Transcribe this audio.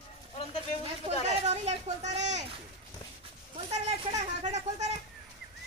और अंदर बेवकूफ खोलता रहे रोनी, लेफ्ट खोलता रहे, खोलता रहे, लेफ्ट खड़ा, हाँ खड़ा, खोलता रहे।